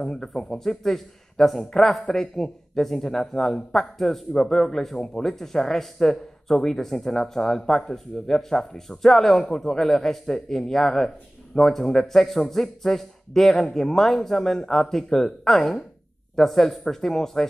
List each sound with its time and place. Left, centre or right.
0.0 s a man's voice: centre